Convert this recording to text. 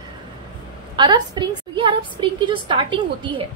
अरब spring, ये अरब spring की जो स्टार्टिंग होती है।